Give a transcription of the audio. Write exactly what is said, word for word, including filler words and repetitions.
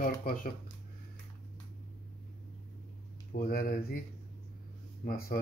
چهار قاشق پودر ازی.